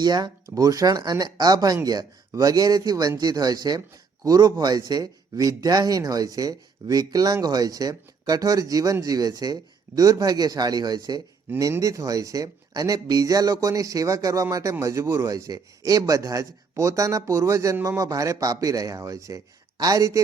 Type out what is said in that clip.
ભૂષણ અને અભંગ્ય વગેરેથી વંચિત હોય છે, કુરૂપ હોય છે, વિદ્યાહીન હોય છે, વિકલાંગ હોય છે, કઠોર જીવન જીવે છે, દુર્ભાગ્યશાળી હોય છે, નિંદિત હોય છે અને બીજા લોકોની સેવા કરવા માટે મજબૂર હોય છે. એ બધા જ પોતાના પૂર્વજન્મમાં ભારે પાપી રહ્યા હોય છે. આ રીતે.